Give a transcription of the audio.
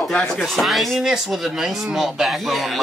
That's got some Pininess with a nice malt backbone.